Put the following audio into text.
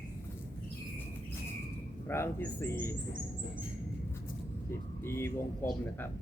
ครั้งที่สี่ จิตดีวงกลมนะครับ